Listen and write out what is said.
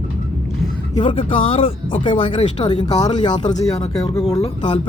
ഇവർക്ക് കാറ് ഒക്കെ ഭയങ്കര ഇഷ്ടമായിരിക്കും. കാറിൽ യാത്ര ചെയ്യാനൊക്കെ ഇവർക്ക് കൂടുതൽ താല്പര്യം.